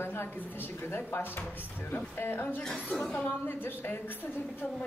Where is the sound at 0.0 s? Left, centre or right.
Left.